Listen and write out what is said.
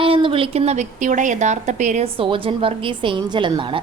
എന്ന് വിളിക്കുന്ന വ്യക്തിയുടെ യഥാർത്ഥ പേര് സോജൻ വർഗീസ് ഏഞ്ചൽ എന്നാണ്.